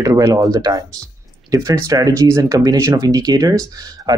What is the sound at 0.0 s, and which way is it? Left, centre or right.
Speech, right.